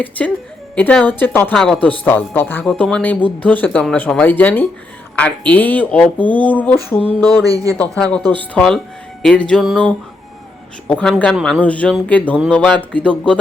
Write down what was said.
দেখছেন, এটা হচ্ছে তথাগত স্থল। তথাগত মানে বুদ্ধ, সে তো আমরা সবাই জানি। আর এই অপূর্ব সুন্দর এই যে তথাগত স্থল, এর জন্য ওখানকার মানুষজনকে ধন্যবাদ, কৃতজ্ঞতা।